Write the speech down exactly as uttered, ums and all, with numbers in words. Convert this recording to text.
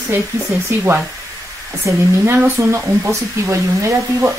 X es igual. Se eliminan los uno, un positivo y un negativo.